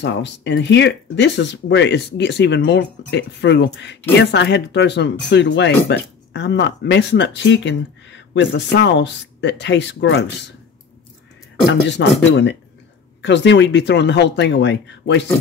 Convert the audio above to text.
Sauce. And here, this is where it gets even more frugal. Yes, I had to throw some food away, but I'm not messing up chicken with a sauce that tastes gross. I'm just not doing it. Because then we'd be throwing the whole thing away, wasting.